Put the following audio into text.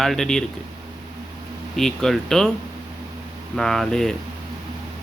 Already இருக்குது, equal to 4.